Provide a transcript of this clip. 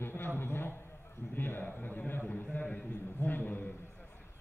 Imposant. Je vous dis, la troisième heure de l'Estac a été une grande.